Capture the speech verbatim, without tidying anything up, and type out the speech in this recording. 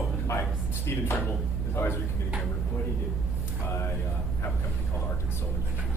Hi, Stephen Trimble, advisory committee member. What do you do? I uh, have a company called Arctic Solar Ventures.